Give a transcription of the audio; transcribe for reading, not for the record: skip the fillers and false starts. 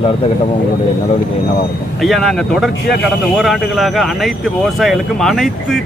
அடுத்த கட்டமாக உங்களுடைய நடவடிக்கை என்னவாக இருக்கும்? ஐயா, நாங்கள் தொடர்ச்சியாக கடந்த ஓராண்டுகளாக அனைத்து விவசாயிகளுக்கும் அனைத்து